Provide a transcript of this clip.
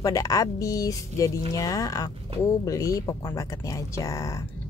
Pada habis, jadinya aku beli popcorn bucketnya aja.